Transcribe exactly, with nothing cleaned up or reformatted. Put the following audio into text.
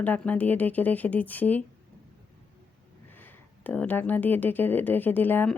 ঢাকনা দিয়ে ডেকে রেখে দিচ্ছি। তো ঢাকনা দিয়ে ডেকে রেখে দিলাম।